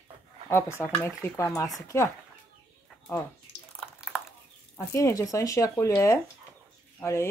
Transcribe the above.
Ó, pessoal, como é que ficou a massa aqui, ó. Ó. Aqui, gente, é só encher a colher. Olha aí.